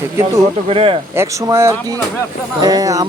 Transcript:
কিন্তু এক সময় আর কি।